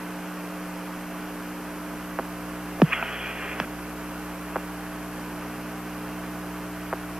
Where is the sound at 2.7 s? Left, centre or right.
Right.